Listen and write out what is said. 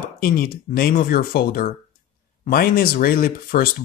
Init, name of your folder. Mine is Raylib first